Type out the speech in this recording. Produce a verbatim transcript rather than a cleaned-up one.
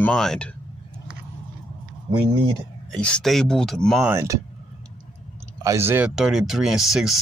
Mind. We need a stabled mind. Isaiah thirty-three and six.